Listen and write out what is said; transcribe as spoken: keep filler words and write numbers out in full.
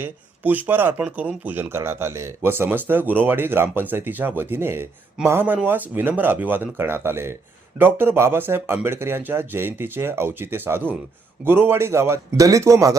पुष्पहार अर्पण करून पूजन करण्यात आले व समस्त गुरववाडी ग्रामपंचायतीच्या वतीने महामानवास विनम्र अभिवादन करण्यात आले. डॉक्टर बाबासाहेब आंबेडकर यांच्या जयंतीचे औचित्य साधून गुरववाडी गावात दलित व मागास.